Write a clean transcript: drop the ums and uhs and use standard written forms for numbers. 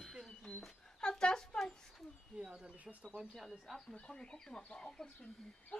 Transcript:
Finden. Hab das beides. Ja, deine Schwester räumt hier alles ab. Na komm, wir gucken mal, ob wir auch was finden.